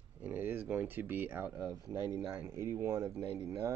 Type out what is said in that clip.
And it is going to be out of 99. 81 of 99.